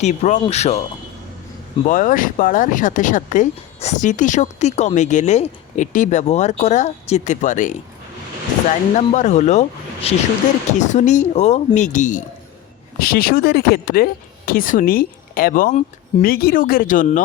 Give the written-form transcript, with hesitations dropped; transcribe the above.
স্মৃতিভ্রংশ। বয়স বাড়ার সাথে সাথে স্মৃতিশক্তি কমে গেলে এটি ব্যবহার করা যেতে পারে। 4 নম্বর হলো শিশুদের খিঁচুনি ও মৃগী। শিশুদের ক্ষেত্রে খিঁচুনি এবং মৃগী রোগের জন্য।